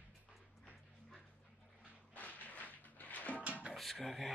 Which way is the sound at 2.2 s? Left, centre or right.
Left.